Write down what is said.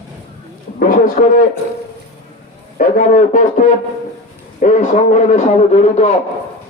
বিশেষ করে এখানে উপস্থিত এই সংগঠনের সাথে জড়িত।